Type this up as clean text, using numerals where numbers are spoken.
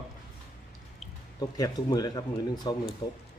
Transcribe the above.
ตกแทบทุกมื้อเลยครับ มื้อหนึ่งสองมื้อตก